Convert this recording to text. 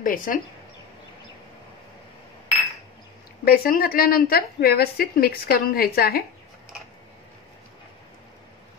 बेसन घातल्यानंतर व्यवस्थित मिक्स करून घ्यायचं आहे.